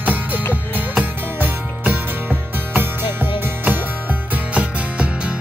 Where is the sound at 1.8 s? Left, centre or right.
Right.